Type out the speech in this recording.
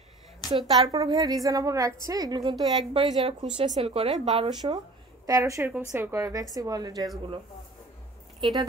তো তারপরে ভাইয়া রিজনেবল রাখছে। এগুলো কিন্তু একবারে যারা খুচরা সেল করে 1200 1300 এরকম সেল করে ভ্যাক্সি বলের ড্রেসগুলো। এটা।